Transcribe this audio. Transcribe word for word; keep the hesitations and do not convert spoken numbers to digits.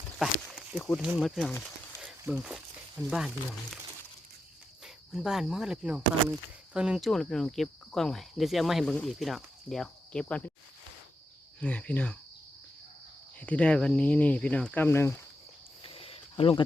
ไปไปขุดให้มันหมดพี่น้อง เบิ่งมันบ้านพี่น้อง มันบ้านหมดเลยพี่น้องฟังหนึงฟังหนึงจุ้งเลยพี่น้องเก็บกล้องไว้เดี๋ยวจะเอามาให้เบิ่งอีกพี่น้องเดี๋ยวเก็บก่อน นี่พี่น้อง เห็ดที่ได้วันนี้นี่พี่น้องกำหนึ่ง เอาลงกระ